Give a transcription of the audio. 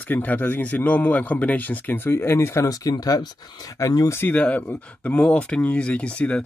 Skin types, as you can see, normal and combination skin, so any kind of skin types. And you'll see that the more often you use it, you can see that.